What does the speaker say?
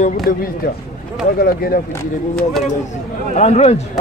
Obudde buyita, twagala genda kugira ebyennyanja byazze. Land Range.